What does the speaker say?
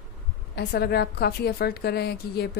ऐसा लग रहा है आप काफ़ी एफर्ट कर रहे हैं कि ये।